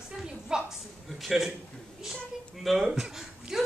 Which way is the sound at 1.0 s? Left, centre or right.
Centre.